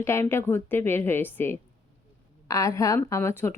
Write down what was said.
টাইমটা ঘুরতে বের হয়েছে। আরহাম আমার ছোট।